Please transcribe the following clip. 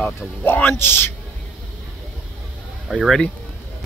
About to launch. Are you ready?